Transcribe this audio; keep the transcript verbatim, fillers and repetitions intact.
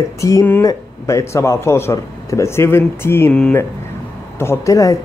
Teen بقت سبعتاشر، تبقى seventeen. تحط لها.